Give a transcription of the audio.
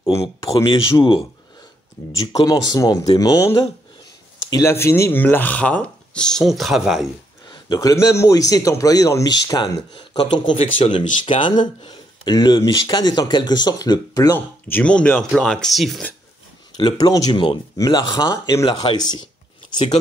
Au premier jour du commencement des mondes, il a fini Mlacha, son travail. Donc le même mot ici est employé dans le Mishkan. Quand on confectionne le Mishkan est en quelque sorte le plan du monde, mais un plan actif. Le plan du monde. Mlacha et Mlacha ici. C'est comme